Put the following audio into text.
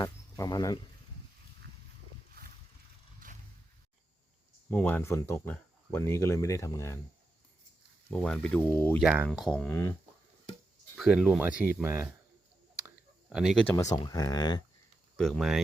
ประมาณนั้น เมื่อวานฝนตกนะ วันนี้ก็เลยไม่ได้ทำงาน เมื่อวานไปดูยางของ เพื่อนร่วมอาชีพมา อันนี้ก็จะมาส่องหาเปลือกไม้